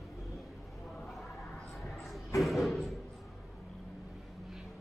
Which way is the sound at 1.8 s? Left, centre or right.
Centre.